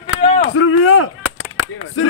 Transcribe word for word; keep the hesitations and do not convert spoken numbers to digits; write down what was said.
Srbija!